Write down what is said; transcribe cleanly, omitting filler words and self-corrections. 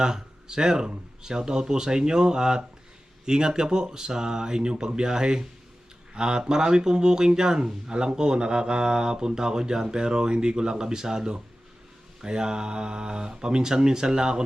Sir, shout out po sa inyo at ingat ka po sa inyong pagbiyahe. At marami pong booking dyan. Alam ko, nakakapunta ako dyan pero hindi ko lang kabisado. Kaya paminsan-minsan lang ako.